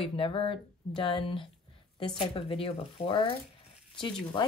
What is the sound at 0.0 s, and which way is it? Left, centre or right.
Speech, left.